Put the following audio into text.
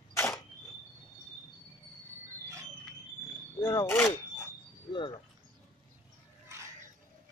Iya, woi. Iya.